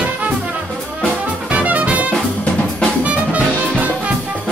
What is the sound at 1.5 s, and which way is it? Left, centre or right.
Music, right.